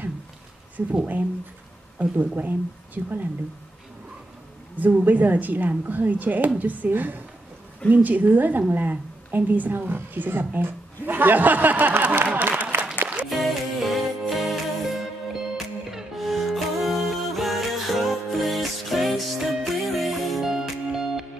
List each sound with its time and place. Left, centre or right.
0.7 s a woman's voice: right
4.7 s a woman's voice: right
12.7 s applause: right
13.3 s music: centre